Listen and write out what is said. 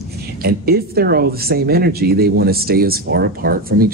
And if they're all the same energy, they want to stay as far apart from each